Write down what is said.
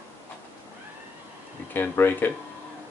You can't break it.